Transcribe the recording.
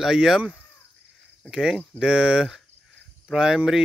Ayam, okay, the primary